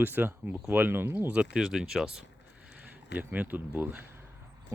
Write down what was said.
Буквально, ну, за тиждень часу, як ми тут були.